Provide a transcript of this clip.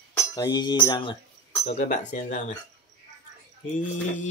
Có gì răng này, cho các bạn xem răng này.